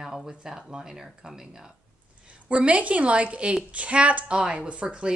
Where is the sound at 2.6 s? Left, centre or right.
Right.